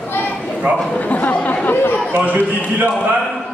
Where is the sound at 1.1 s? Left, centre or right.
Left.